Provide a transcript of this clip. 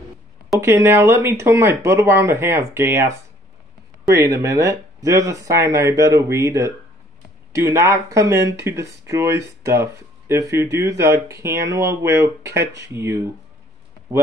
Okay, now let me turn my butt around and have gas. Wait a minute. There's a sign, I better read it. Do not come in to destroy stuff. If you do, the camera will catch you.